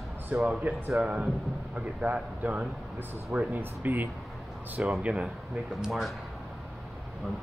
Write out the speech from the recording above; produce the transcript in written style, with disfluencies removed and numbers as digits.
So I'll get that done. This is where it needs to be. So I'm gonna make a mark on